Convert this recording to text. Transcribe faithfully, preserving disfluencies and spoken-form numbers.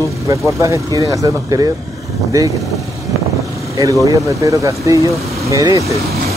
Reportajes quieren hacernos creer de que el gobierno de Pedro Castillo merece.